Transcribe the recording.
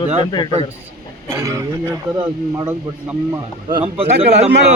ಏನು ಹೇಳ್ತಾರೋ ಅದನ್ನ ಮಾಡೋದು. ಬಟ್ ನಮ್ಮ ಪಕ್ಷ.